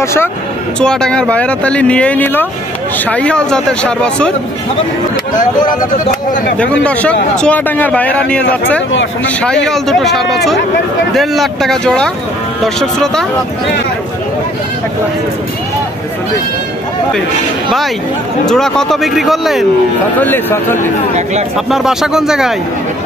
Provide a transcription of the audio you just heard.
দর্শক, চুয়াডাঙ্গার ভাইয়েরা তাহলে নিয়েই নিল শাহিওয়াল জাতের সার বাছুর। দেখুন দর্শক, চুয়াডাঙ্গার ভাইয়েরা নিয়ে যাচ্ছে শাহিওয়াল দুটো সার বাছুর, 1.5 লাখ টাকা জোড়া। দর্শক শ্রোতা, ভাই জোড়া কত বিক্রি করলেন? আপনার বাসা কোন জায়গায়?